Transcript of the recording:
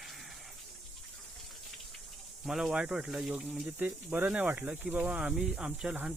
मला वाईट वाटलं, योग म्हणजे ते बरं नाही वाटलं की बाबा आम्ही आमच्या लहान.